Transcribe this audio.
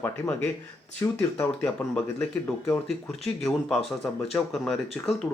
पाठीमागे शिवतीर्थावरती आपण बघितलं की डोक्यावरती खुर्ची घेऊन पावसाचा बचाव करणारे चिखल.